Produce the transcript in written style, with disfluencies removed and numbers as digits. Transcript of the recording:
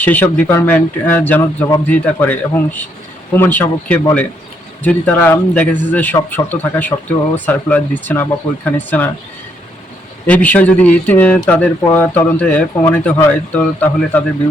সেই সব ডিপার্টমেন্ট যেন জবাবদিহিতা করে এবং প্রমাণ সাপেক্ষে বলে। যদি তারা দেখা যাচ্ছে যে সব শর্ত থাকা সত্ত্বেও সার্কুলার দিচ্ছে না বা পরীক্ষা নিচ্ছে না, এই বিষয় যদি তাদের তদন্তে প্রমাণিত হয়, তো তাহলে তাদের।